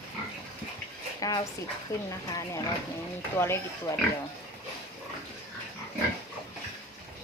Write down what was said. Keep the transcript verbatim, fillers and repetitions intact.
เก้าสิบขึ้นนะคะ เนี่ยรอบนี้มีตัวเล็กอีกตัวเดียว